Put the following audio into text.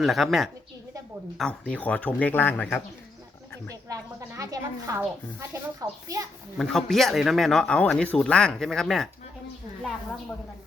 เหรอครับแม่ เมื่อกี้ไม่แต่บน เอ้านี่ขอชมเลขล่างหน่อยครับ ไม่เห็นเด็กลางมันกันนะหาเทียมันเข่าหาเทียมันเข่าเปี้ย มันเข้าเปี้ยเลยนะแม่เนาะเอาอันนี้สูตรล่างใช่ไหมครับแม่ สูตรล่างลองเบิ่งกัน